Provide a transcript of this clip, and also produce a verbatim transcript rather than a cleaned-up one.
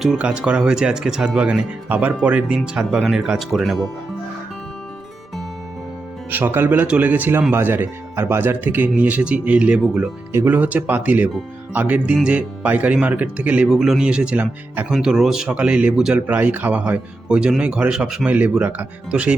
প্রচুর কাজ করা হয়েছে আজকে ছাদ বাগানে, আবার পরের দিন ছাদ বাগানের কাজ করে নেব। সকালবেলা চলে গেছিলাম বাজারে, আর বাজার থেকে নিয়ে এসেছি এই লেবুগুলো। এগুলো হচ্ছে পাতি লেবু। আগের দিন যে পাইকারি মার্কেট থেকে লেবুগুলো নিয়ে এসেছিলাম, এখন তো রোজ সকালেই লেবু জল প্রায়ই খাওয়া হয়, ওই জন্যই ঘরে সবসময় লেবু রাখা। তো সেই।